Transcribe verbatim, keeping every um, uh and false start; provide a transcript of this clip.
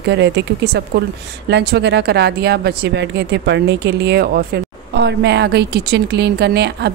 कर रहे थे क्योंकि सबको लंच वगैरह करा दिया, बच्चे बैठ गए थे पढ़ने के लिए और फिर और मैं आ गई किचन क्लीन करने। अब।